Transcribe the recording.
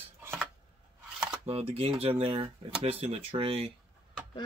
The game's in there. It's missing the tray.